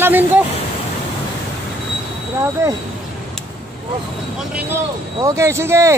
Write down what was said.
Salamin ko. Grabe. Okay, sige.